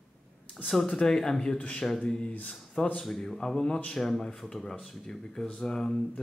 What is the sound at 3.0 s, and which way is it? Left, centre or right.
Speech, centre.